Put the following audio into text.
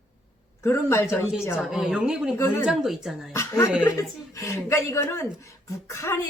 그런 말도 있죠. 예, 영해군인 광장도 있잖아요. 예. 그렇지. 그러니까 이거는 북한의.